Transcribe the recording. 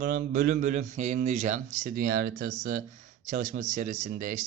Bunu bölüm bölüm yayınlayacağım. İşte dünya haritası çalışması içerisinde işte.